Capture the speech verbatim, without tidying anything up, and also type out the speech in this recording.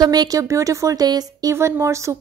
So make your beautiful days even more super.